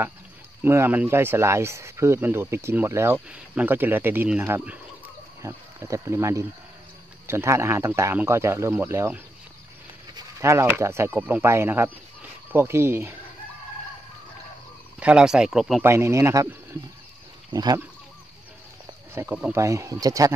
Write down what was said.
เมื่อมันย่อยสลายพืชมันดูดไปกินหมดแล้ว มันก็จะเหลือแต่ดินนะครับ ครับเหลือแต่ปริมาณดิน ส่วนธาตุอาหารต่างๆ มันก็จะเริ่มหมดแล้ว ถ้าเราจะใส่กลบลงไปนะครับ ถ้าเราใส่กลบลงไปในนี้นะครับ ใส่กลบลงไปเห็นชัดๆ